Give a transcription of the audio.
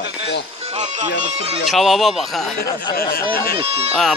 Kebaba bak ha. Ha.